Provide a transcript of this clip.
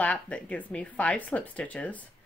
That gives me 5 slip stitches.